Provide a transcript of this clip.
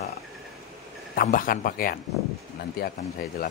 tambahkan pakaian. Nanti akan saya jelaskan.